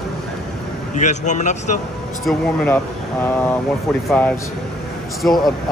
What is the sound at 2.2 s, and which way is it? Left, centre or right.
Speech, centre.